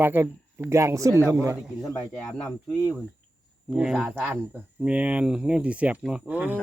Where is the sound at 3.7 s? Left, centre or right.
Centre.